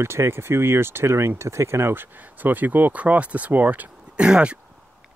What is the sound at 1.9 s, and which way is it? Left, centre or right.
Speech, right.